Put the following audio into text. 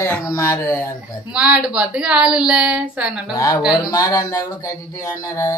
எங்க மாடு யாரு பார்த்து? மாடு பார்த்துக்க ஆள் இல்ல சார். நல்லா ஒரு மாடா இருந்தா கூட கட்டிட்டு என்ன.